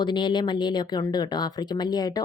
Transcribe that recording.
പുതിനയിലയും മല്ലിയിലയൊക്കെ ഉണ്ട് കേട്ടോ. ആഫ്രിക്കൻ മല്ലിയായിട്ട്.